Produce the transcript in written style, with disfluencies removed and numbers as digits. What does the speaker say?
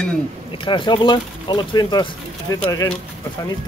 Ik ga grabbelen. Alle 20 zitten erin. We gaan niet.